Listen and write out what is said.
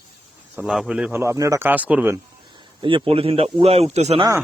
আচ্ছা, লাভ হইলেই ভালো। আপনি একটা কাজ করবেন, এই যে পলিথিনটা উড়ায় উঠতেছে না,